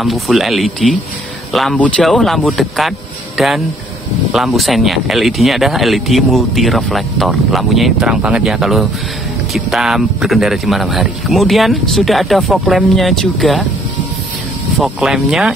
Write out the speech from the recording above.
Lampu full LED, lampu jauh, lampu dekat, dan lampu sennya. LED-nya adalah LED multi reflektor. Lampunya ini terang banget ya kalau kita berkendara di malam hari. Kemudian sudah ada fog lampnya juga. Fog lampnya.